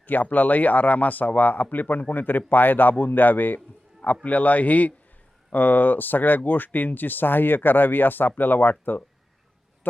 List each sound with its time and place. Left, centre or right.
0.0 s a man's voice: left